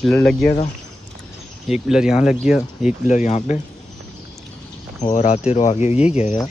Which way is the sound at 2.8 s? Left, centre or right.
Left.